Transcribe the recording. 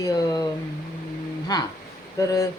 हां, तर.